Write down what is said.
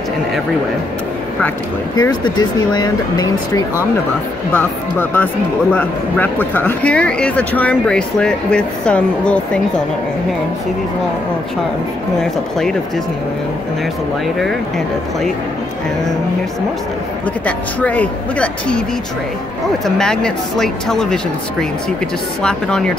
In every way, practically. Here's the Disneyland Main Street Omnibus bus replica. Here is a charm bracelet with some little things on it right here. See these little charms? And there's a plate of Disneyland, and there's a lighter and a plate, and here's some more stuff. Look at that tray. Look at that TV tray. Oh, it's a magnet slate television screen, so you could just slap it on your